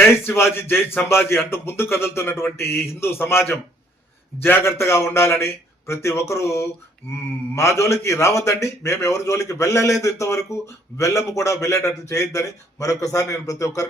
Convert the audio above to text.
జై శివాజీ, జై సంభాజీ అంటూ ముందు కదులుతున్నటువంటి ఈ హిందూ సమాజం జాగ్రత్తగా ఉండాలని ప్రతి ఒక్కరూ మా జోలికి రావద్దండి, మేము ఎవరి జోలికి వెళ్ళలేదు ఇంతవరకు, వెళ్ళము కూడా, వెళ్ళేటట్లు చేయొద్దని మరొకసారి నేను ప్రతి ఒక్కరిని.